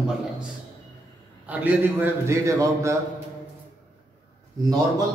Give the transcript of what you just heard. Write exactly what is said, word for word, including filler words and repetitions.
Number lines. Earlier you have read about the normal.